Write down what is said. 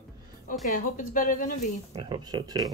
Okay, I hope it's better than a V. I hope so too.